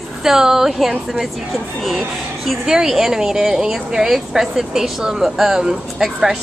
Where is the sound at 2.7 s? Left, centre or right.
Centre.